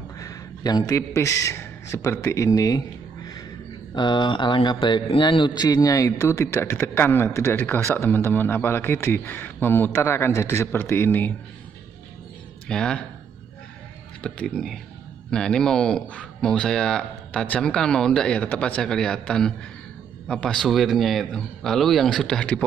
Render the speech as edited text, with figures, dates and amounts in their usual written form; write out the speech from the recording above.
Yang tipis seperti ini, alangkah baiknya nyucinya itu tidak ditekan, tidak digosok teman-teman, apalagi di memutar akan jadi seperti ini ya, seperti ini. Nah, ini mau saya tajamkan mau enggak ya tetap aja kelihatan apa suwirnya itu. Lalu yang sudah